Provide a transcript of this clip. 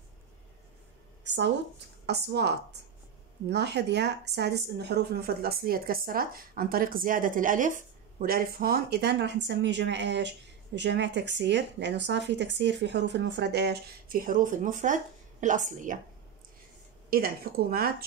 صوت، أصوات. نلاحظ يا سادس إنه حروف المفرد الأصلية تكسرت عن طريق زيادة الألف والألف هون، إذا راح نسميه جمع إيش؟ جمع تكسير، لأنه صار في تكسير في حروف المفرد إيش؟ في حروف المفرد الأصلية. إذا حكومات.